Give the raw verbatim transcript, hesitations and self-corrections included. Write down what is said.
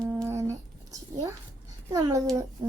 ഇങ്ങനെ ചെയ്യുക. നമ്മളിത്.